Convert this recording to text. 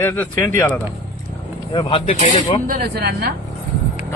এর সেন্টই আলাদা। এবার ভাত দিয়ে খাই দেখো। সুন্দর হয়েছে রান্না।